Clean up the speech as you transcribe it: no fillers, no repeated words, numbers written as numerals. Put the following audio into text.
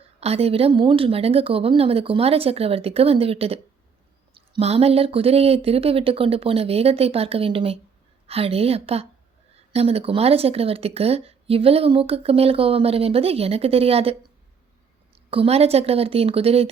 அதைவிட 3 மடங்கு கோபம் நமது குமார சக்கரவர்த்திக்கு வந்துவிட்டது. மாமல்லர் குதிரையை திருப்பி விட்டு கொண்டு போன வேகத்தை பார்க்க வேண்டுமே. அடே அப்பா, நமது குமார சக்கரவர்த்திக்கு இவ்வளவு மூக்குக்கு மேல் கோபம் வரும் என்பது எனக்கு தெரியாது. குமார சக்கரவர்த்தியின் குதிரை